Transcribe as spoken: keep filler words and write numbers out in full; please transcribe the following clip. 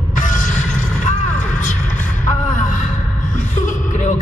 ¡Auch! Ah, creo.